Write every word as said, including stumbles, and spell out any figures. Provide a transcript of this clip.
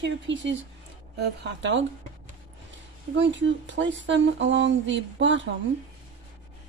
Two pieces of hot dog. We're going to place them along the bottom.